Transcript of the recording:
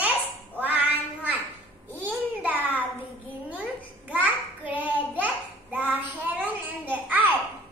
1:1. In the beginning, God created the heaven and the earth.